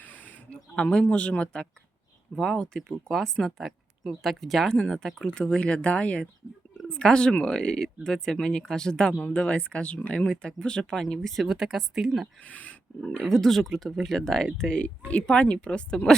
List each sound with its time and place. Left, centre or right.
0.0 s a sound: left
2.3 s speech: centre
12.4 s speech: left
13.0 s speech: centre